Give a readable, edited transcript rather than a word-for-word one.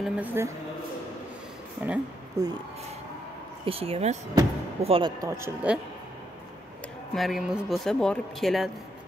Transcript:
Yo'limizda mana bu eshigimiz bu holatda ochildi. Narigimiz bo'lsa borib keladi.